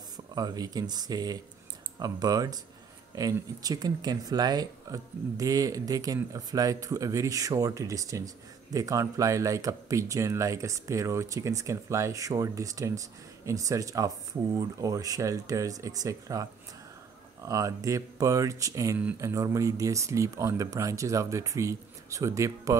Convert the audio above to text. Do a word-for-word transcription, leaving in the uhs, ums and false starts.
Uh, we can say uh, birds. And chicken can fly, uh, they they can fly through a very short distance. They can't fly like a pigeon, like a sparrow. Chickens can fly short distance in search of food or shelters, et cetera. Uh, they perch and, and normally they sleep on the branches of the tree. So they perch.